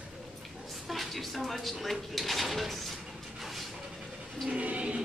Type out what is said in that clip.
Let's not do so much licking, so let's do.